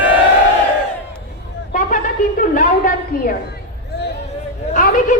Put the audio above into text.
কথাটা কিন্তু loud and clear. আমি কিন্তু